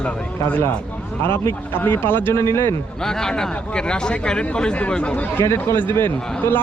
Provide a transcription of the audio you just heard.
কাজলা। আর আপনি কি পালার জন্য নিলেন? না, রাজশাহী ক্যাডেট কলেজ দেবো। ক্যাডেট কলেজ দিবেন তো।